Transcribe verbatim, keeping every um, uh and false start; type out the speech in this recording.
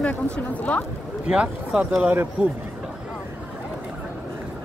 Jak on się nazywa? Piazza della Repubblica.